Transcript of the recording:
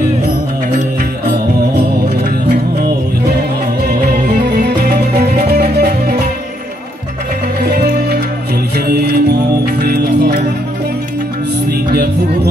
Kel.